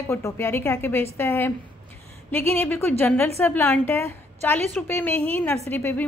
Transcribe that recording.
कोई टोपियारी कह के बेचता है, लेकिन ये बिल्कुल जनरल सा प्लांट है। 40 रुपये में ही नर्सरी पे भी